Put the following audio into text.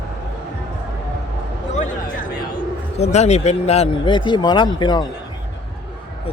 ส่วนทางนี้เป็นด้านเวทีหมอลำพี่น้อง